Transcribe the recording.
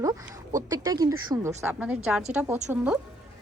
প্রত্যেকটাই কিন্তু সুন্দর। আপনাদের যার যেটা পছন্দ।